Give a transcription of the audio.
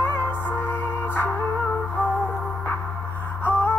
Lead you home.